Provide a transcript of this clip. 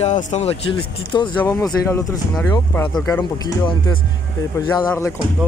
Ya estamos aquí listitos, ya vamos a ir al otro escenario para tocar un poquillo antes, pues ya darle con todo.